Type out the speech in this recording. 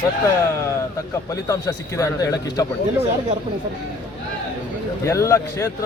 ತಕ್ಕ ಫಲಿತಾಂಶ ಸಿಕ್ಕಿದೆ ಅಂತ ಹೇಳಕ್ ಇಷ್ಟಪಡ್ತೀನಿ. ಎಲ್ಲ ಕ್ಷೇತ್ರ.